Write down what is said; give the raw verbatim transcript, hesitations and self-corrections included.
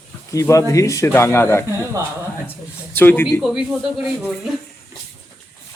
কি বাঁধিস রাঙা রাখি। চৈতি কবির মতো করেই বললো।